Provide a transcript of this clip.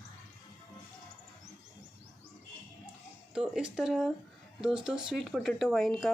तो इस तरह दोस्तों sweet potato wine का